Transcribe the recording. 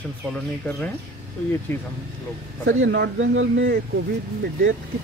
Follow नहीं कर रहे हैं, तो ये चीज़ हम लोग। सर, ये नॉर्थ बंगाल में कोविड में डेथ।